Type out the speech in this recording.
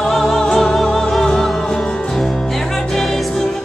There are days when the